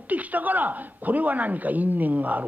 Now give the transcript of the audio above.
ってきたから、これは何か因縁がある。